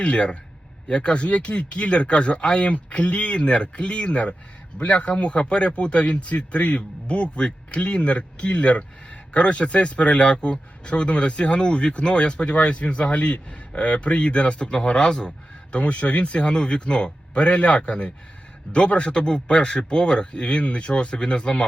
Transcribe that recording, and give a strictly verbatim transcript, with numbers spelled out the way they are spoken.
Кіллер. Я кажу: "Який кілер?" Кажу: "I am cleaner, cleaner". Бляха-муха, перепутав він ці три букви: cleaner, killer. Коротше, цей з переляку. Що ви думаєте, сіганув у вікно. Я сподіваюся, він взагалі е, приїде наступного разу, тому що він сіганув вікно, переляканий. Добре, що то був перший поверх і він нічого собі не зламав.